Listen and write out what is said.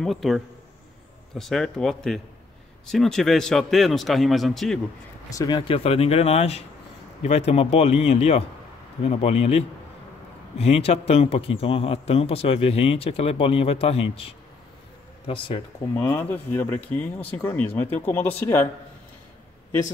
Motor, tá certo? O OT. Se não tiver esse OT nos carrinhos mais antigos, você vem aqui atrás da engrenagem e vai ter uma bolinha ali, ó. Tá vendo a bolinha ali? Rente à tampa aqui. Então a tampa você vai ver rente, aquela bolinha vai estar rente. Tá certo. Comando, vira brequinho, o sincronismo. Aí tem o comando auxiliar. Esse